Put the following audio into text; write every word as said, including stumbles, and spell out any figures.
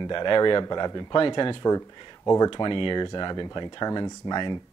That area, but I've been playing tennis for over twenty years and I've been playing tournaments my